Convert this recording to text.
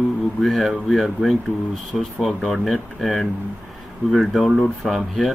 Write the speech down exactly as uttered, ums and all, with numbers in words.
We have we are going to sourceforge dot net and we will download from here.